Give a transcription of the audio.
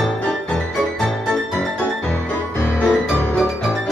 (no speech)